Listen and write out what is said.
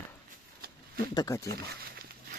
Ну, така тема.